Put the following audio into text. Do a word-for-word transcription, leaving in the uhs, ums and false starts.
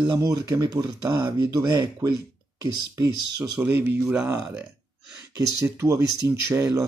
L'amor che me portavi, e dov'è quel che spesso solevi iurare, che se tu avesti in cielo?